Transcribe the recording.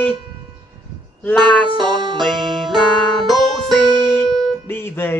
La son mi la đô si, đi về.